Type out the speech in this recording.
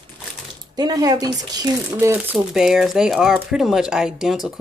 Then I have these cute little bears. They are pretty much identical.